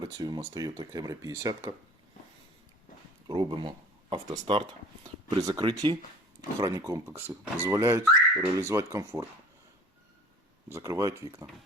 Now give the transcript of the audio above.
Працюємо з Toyota Camry 50. Робимо автостарт. При закритті охранні комплекси дозволяють реалізувати комфорт. Закривають вікна.